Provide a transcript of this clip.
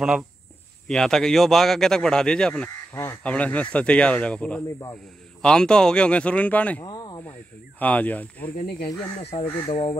अपना यहाँ तक यो बाग आगे तक बढ़ा दीजिए अपने। हाँ, अपने इसमें तैयार हो जाएगा पूरा। बाग हो गया। आम तो हो गए होंगे शुरू इन पानी। हाँ, आम आए थे। हाँ जी, हाँ जी। ऑर्गेनिक है जी, हमने सारे को दवा।